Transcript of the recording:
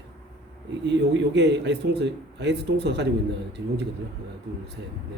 요게 IS 동서가 가지고 있는 용지거든요. 하나, 둘, 셋, 넷.